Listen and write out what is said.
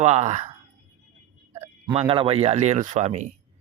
మంగళమయ్యా? లేను స్వామి.